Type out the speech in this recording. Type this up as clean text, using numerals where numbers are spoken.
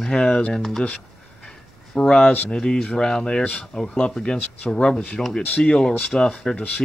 Has and this rubberized, and it eases around there up against so rubber that you don't get seal or stuff there to see.